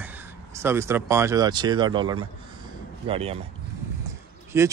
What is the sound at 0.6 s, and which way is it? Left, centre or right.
Speech, centre.